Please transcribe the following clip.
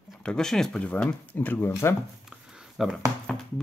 Tego się nie spodziewałem. Intrygujące. Dobra.